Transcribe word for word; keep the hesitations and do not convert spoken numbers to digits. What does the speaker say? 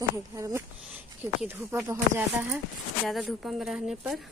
हैं घर में, क्योंकि धूप बहुत ज़्यादा है। ज़्यादा धूप में रहने पर।